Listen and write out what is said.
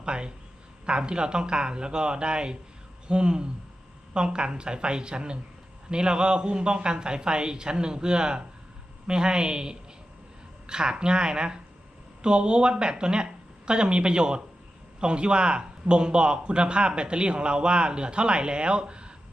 ไปตามที่เราต้องการแล้วก็ได้หุ้ม ป้องกันสายไฟอีกชั้นหนึ่งอันนี้เราก็หุ้มป้องกันสายไฟอีกชั้นหนึ่งเพื่อ ไม่ให้ ขาดง่ายนะ ตัวโวลต์วัดแบตตัวเนี้ยก็จะมีประโยชน์ตรงที่ว่าบ่งบอกคุณภาพแบตเตอรี่ของเราว่าเหลือเท่าไหร่แล้ว